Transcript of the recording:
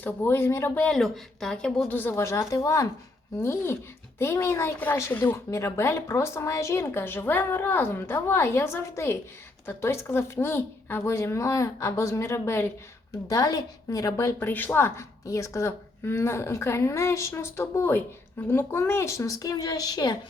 Тобою, з Мірабеллю, так я буду заважати вам. Ні, ти мій найкращий друг, Мірабель просто моя жінка, живемо разом, давай, як завжди. Та той сказав ні, або зі мною, або з Мірабель. Далі Мірабель прийшла, і я сказав: «Ну, конечно, з тобою. Ну, конечно, з ким же ще?»